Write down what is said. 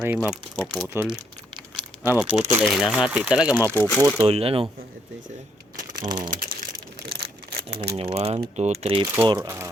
Ay, mapuputol. Ah, maputol ay hinahati. Talaga mapuputol, ano? Ah, ito isa. Oh. Alam niya, 1, 2, 3, 4. Ah.